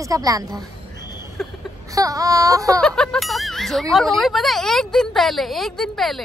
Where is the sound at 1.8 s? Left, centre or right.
Centre.